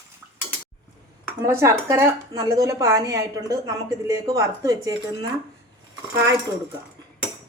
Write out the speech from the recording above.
നമ്മളെ ശർക്കര നല്ലതുപോലെ പാനിയായിട്ടുണ്ട്. നമുക്കിതിലേക്ക് വറുത്ത് വെച്ചേക്കുന്ന കായിട്ട് കൊടുക്കാം.